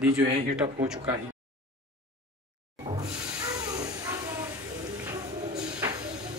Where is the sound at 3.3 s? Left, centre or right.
Centre.